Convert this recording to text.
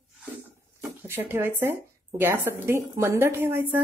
लक्षात ठेवायचं आहे, गॅस अगदी मंद ठेवायचा.